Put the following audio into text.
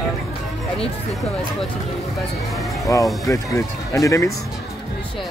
I need to secure my spot in the university. Wow, great, great. And your name is? Michelle.